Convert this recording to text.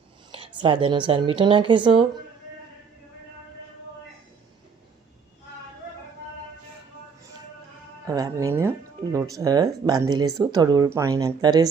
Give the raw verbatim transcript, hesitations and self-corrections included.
સ્વાદ અનુસાર મીઠું નાખીશું. હવે આપણે એનો લોટ સરસ બાંધી લઈશું. થોડું થોડું પાણી નાખતા રહીશું.